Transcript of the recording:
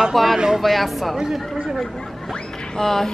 Gwaan over here so. Where's your husband?